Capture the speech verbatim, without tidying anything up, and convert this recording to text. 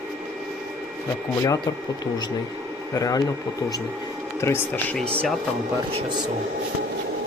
Акумулятор потужний, реально потужний. триста шістдесят ампер часов.